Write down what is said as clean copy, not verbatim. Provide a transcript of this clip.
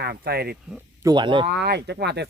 น้ำใส่ดิ จวดเลย ว้ายจักมาแต่